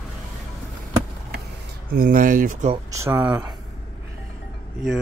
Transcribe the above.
And then there you've got your